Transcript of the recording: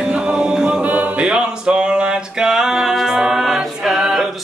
Beyond the starlight sky, where the